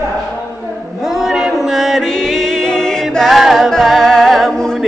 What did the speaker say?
Muri Mwari Baba.